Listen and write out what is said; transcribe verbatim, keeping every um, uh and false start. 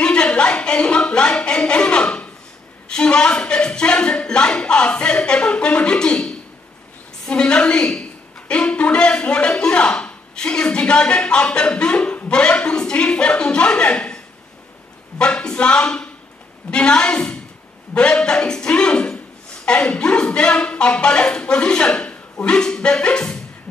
Treated like animal, like an animal. She was exchanged like a saleable commodity. Similarly, in today's modern era, she is degraded after being brought to street for enjoyment. But Islam denies both the extremes and gives them a balanced position which befits.